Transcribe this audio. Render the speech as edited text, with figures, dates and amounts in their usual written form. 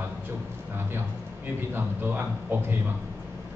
就拿掉，因为平常我们都按 OK 嘛。